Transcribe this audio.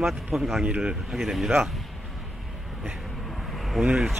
스마트폰 강의를 하게 됩니다. 네, 오늘.